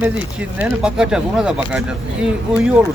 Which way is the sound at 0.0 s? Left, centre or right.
Centre.